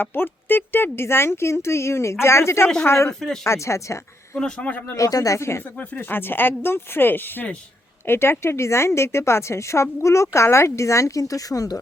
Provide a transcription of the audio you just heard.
প্রত্যেকটা ডিজাইন কিন্তু ইউনিক, যার যেটা ভালো। আচ্ছা আচ্ছা, কোনো সমস্যা আপনার এটা দেখেন। আচ্ছা, একদম ফ্রেশ। ফ্রেশ। এটা একটা ডিজাইন দেখতে পাচ্ছেন, সবগুলো কালার ডিজাইন কিন্তু সুন্দর।